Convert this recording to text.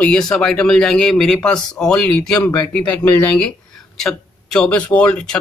तो ये सब आइटम मिल जाएंगे। मेरे पास all lithium battery pack मिल जाएंगे, 24 वोल्ट,